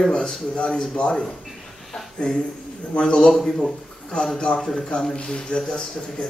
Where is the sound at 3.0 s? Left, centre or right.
Centre.